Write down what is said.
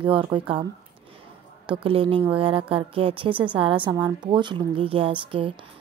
और कोई काम। तो क्लीनिंग वगैरह करके अच्छे से सारा सामान पोंछ लूँगी गैस के।